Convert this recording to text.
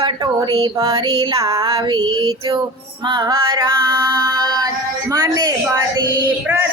કટોરી ભરી લાવી છું મહારાજ, મને બધી.